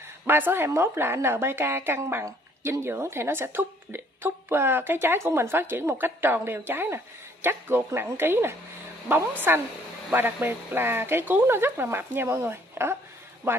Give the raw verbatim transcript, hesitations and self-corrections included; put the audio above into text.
Ba số hai mươi mốt là en pê ca cân bằng dinh dưỡng thì nó sẽ thúc thúc cái trái của mình phát triển một cách tròn đều trái nè, chắc ruột nặng ký nè, bóng xanh và đặc biệt là cái cuống nó rất là mập nha mọi người. Đó. Và